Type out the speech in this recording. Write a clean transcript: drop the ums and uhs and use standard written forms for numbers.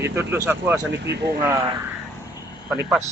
Itudlo sa ako sa nitibo nga panipas.